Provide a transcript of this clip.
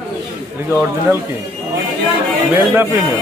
এটা কি original king? Mail না ফিমেল?